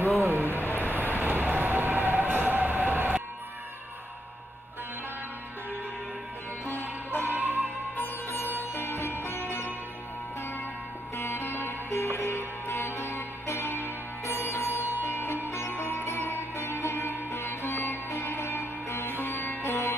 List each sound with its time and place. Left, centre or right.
0.2 s a sound: right
0.7 s vehicle: left
1.1 s train: right
6.6 s music: left
7.3 s music: right
8.0 s sitar: left
11.1 s music: left
19.2 s music: left